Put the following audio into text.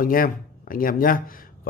Anh em nhé.